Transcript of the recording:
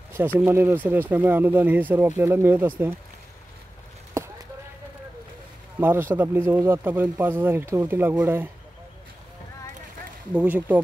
शासनमान्य nursery असल्यामुळे अनुदान हे सर्व आपल्याला मिळत असतं. महाराष्ट्रात आपली जवळजवळ आत्तापर्यंत 5000 हेक्टरवरती लागवड आहे. बघू शकतो.